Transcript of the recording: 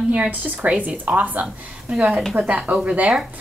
Here. It's just crazy. It's awesome. I'm gonna go ahead and put that over there.